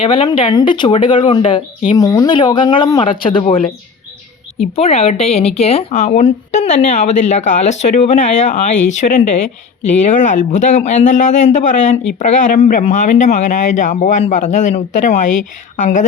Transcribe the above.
കേവലം രണ്ട് ചുവടുകൾ കൊണ്ട് ഈ മൂന്ന് ലോകങ്ങളും മറച്ചതുപോലെ. ഇപ്പോഴാകട്ടെ എനിക്ക് ഒട്ടും തന്നെ ആവതില്ല. കാലസ്വരൂപനായ ആ ഈശ്വരന്റെ ലീലകൾ അത്ഭുതം എന്നല്ലാതെ എന്ത് പറയാൻ. ഇപ്രകാരം ബ്രഹ്മാവിന്റെ മകനായ ജാമ്പവാൻ പറഞ്ഞതിന് ഉത്തരമായി അംഗദൻ.